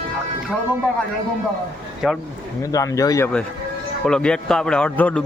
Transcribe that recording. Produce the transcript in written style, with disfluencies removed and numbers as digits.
ચાલ મિત્રો, આમ જોઈ લો પછી ઓલો ગેટ તો આપણે અડધો.